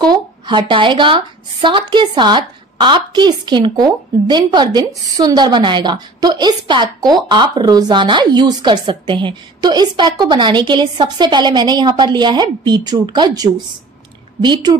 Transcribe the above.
को हटाएगा, साथ के साथ आपकी स्किन को दिन पर दिन सुंदर बनाएगा। तो इस पैक को आप रोजाना यूज कर सकते हैं। तो इस पैक को बनाने के लिए सबसे पहले मैंने यहाँ पर लिया है बीटरूट का जूस। बीटरूट।